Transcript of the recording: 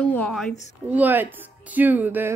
Lives. Let's do this.